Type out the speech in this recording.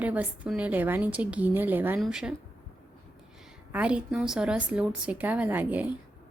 વસ્તુને લેવાની છે, ઘીને લેવાનું છે. આ રીતનો સરસ લોટ શેકાવા લાગે.